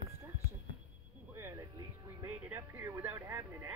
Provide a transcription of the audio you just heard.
Well, at least we made it up here without having an